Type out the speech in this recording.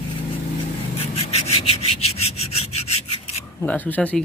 Nggak susah sih.